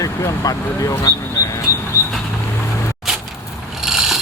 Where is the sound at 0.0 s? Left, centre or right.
Left.